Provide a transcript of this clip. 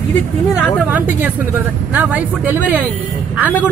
ఇది తిని రాత్రి వామిటింగ్ చేసుకుంది బ్రదర్. నా వైఫ్ డెలివరీ అయింది, ఆమె కూడా.